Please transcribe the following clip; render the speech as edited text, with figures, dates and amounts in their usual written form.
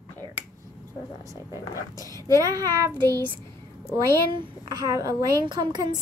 Hair. So I thought I said that. Then I have these I have a Lancome.